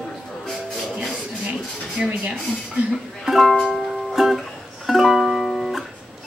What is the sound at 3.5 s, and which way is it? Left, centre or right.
Music, centre.